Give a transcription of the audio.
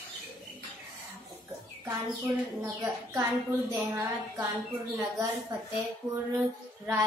Kanpur Nagar, Kanpur Dehat, Kanpur Nagar, Fatehpur.